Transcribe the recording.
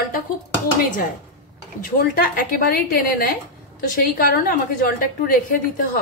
জলটা খুব কমে যায়, ঝোলটা একেবারেই টেনে নেয়। তো সেই কারণে আমাকে জলটা একটু রেখে দিতে হবে।